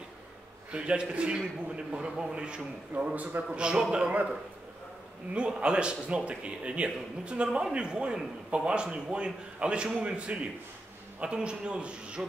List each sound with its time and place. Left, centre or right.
0.7 s a man's voice: centre
5.3 s a man's voice: centre